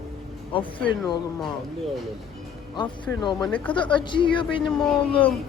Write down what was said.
Aferin oğluma. Anlıyor oğlum. Aferin oğluma. Ne kadar acı yiyor benim oğlum.